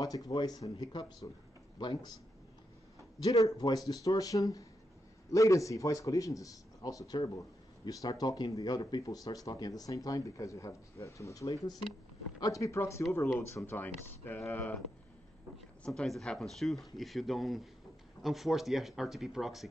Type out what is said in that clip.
Robotic voice and hiccups or blanks. Jitter, voice distortion. Latency, voice collisions is also terrible. You start talking, the other people start talking at the same time because you have too much latency. RTP proxy overload sometimes. Sometimes it happens too if you don't enforce the RTP proxy.